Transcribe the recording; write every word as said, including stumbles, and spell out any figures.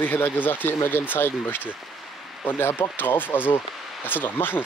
Hat er gesagt, hier immer gern zeigen möchte. Und er hat Bock drauf, also lass er doch machen.